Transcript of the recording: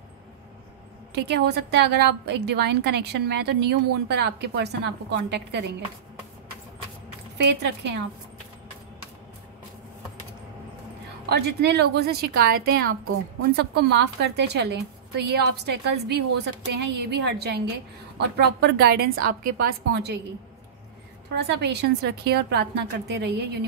ठीक है, हो सकता है अगर आप एक डिवाइन कनेक्शन में हैं तो न्यू मून पर आपके पर्सन आपको कांटेक्ट करेंगे। फेथ रखें आप, और जितने लोगों से शिकायतें हैं आपको उन सबको माफ़ करते चलें तो ये ऑब्स्टेकल्स भी हो सकते हैं, ये भी हट जाएंगे और प्रॉपर गाइडेंस आपके पास पहुंचेगी। थोड़ा सा पेशेंस रखिए और प्रार्थना करते रहिए।